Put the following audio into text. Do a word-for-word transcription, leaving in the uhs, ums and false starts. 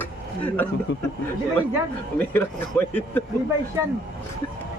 Di ba yun dyan? Umirang kamay ito. Di ba yan?